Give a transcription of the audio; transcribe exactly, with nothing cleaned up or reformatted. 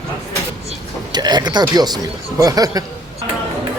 깨끗하게 비웠습니다.